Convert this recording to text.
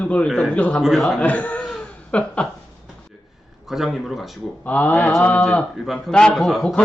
걸 일단 우겨서 간 거야. 우겨서 간 거예요. 과장님으로 가시고, 네, 저는 이제 일반 딱 평균.